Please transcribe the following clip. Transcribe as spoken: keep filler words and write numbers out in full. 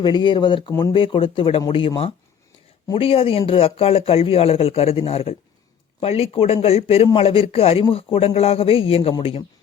வெளியேறுவதற்கு முன்பே கொடுத்துவிட முடியுமா? முடியாது என்று அக்கால கல்வியாளர்கள் கருதினார்கள். பள்ளிக்கூடங்கள் பெரும் அளவிற்கு அறிமுக கூடங்களாகவே இயங்க முடியும்.